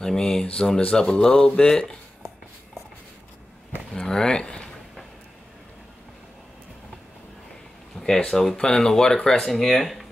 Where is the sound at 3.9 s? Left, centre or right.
Centre.